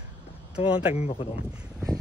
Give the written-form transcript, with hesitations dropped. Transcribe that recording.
To len tak mimochodom.